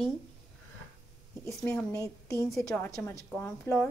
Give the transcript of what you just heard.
इसमें हमने 3 से 4 चम्मच कॉर्नफ्लोर।